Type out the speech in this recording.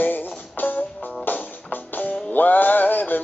Wine and